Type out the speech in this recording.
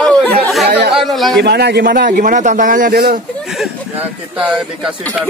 Ya. Gimana tantangannya dulu? Ya, kita dikasih tantangan.